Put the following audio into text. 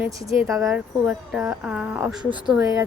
শুনেছি যে দাদার খুব একটা অসুস্থ হয়ে গেছে।